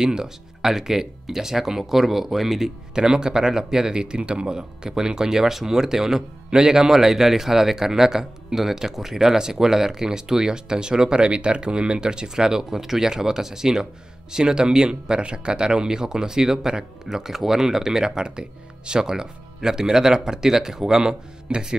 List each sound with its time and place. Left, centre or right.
0.0 s speech: centre
2.9 s speech: right
18.2 s speech: right
18.9 s speech: centre